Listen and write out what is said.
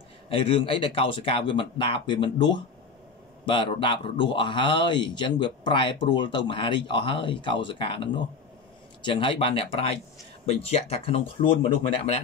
ហើយរឿងអីដែលកោសិកាវាមិនដាបវាមិនដួស បាទ រដាបរដួសអស់ហើយ អញ្ចឹងវាប្រែប្រួលទៅមហារីកអស់ហើយកោសិកាហ្នឹងនោះ។ អញ្ចឹងហើយបានអ្នកប្រាជ្ញបញ្ជាក់ថា ក្នុងខ្លួនមនុស្សម្នាក់ម្នាក់។